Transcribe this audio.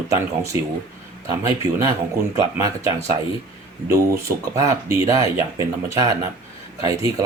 ตันของสิวทำให้ผิวหน้าของคุณกลับมากระจ่างใส ดูสุขภาพดีได้อย่างเป็นธรรมชาตินะใครที่กำ